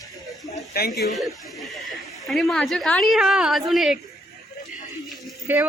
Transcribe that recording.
Thank you. आणि माझे आणि हा अजून एक हे.